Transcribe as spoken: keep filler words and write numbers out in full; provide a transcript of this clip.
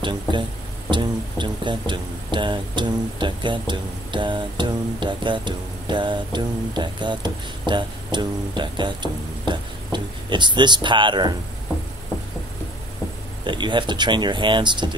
It's this pattern that you have to train your hands to do.